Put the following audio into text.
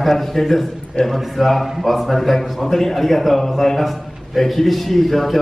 中西健治です。本日はお集まりいただきまして本当にありがとうございます。厳しい状況。